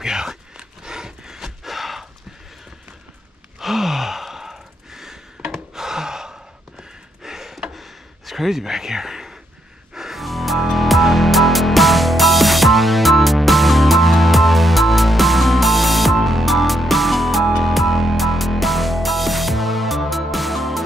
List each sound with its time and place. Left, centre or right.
0.0 s battle cry: centre
3.5 s sigh: centre
5.8 s gasp: centre
7.7 s a sound: centre
9.9 s music: centre